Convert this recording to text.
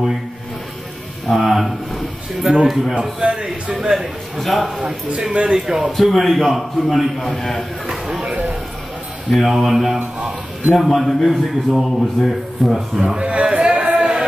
And loads of else. Too many, too many. Is that? Too many gone. Too many gone, too many gone, yeah. You know, and never mind, the music is always there for us, you know. Yeah.